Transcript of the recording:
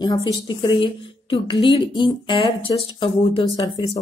यहाँ फिश दिख रही है, to glide in air just above the surface.